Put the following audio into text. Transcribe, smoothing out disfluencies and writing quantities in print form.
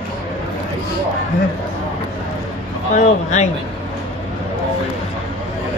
これはい。